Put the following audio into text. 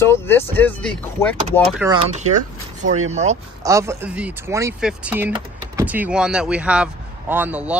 So this is the quick walk around here for you, Merle, of the 2015 Tiguan that we have on the lot.